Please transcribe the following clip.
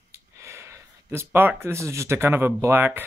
This box, this is just a kind of a black